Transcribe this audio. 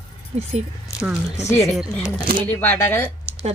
ಸೀರೆ. ನೀಲಿ ಬಾರ್ಡರ್.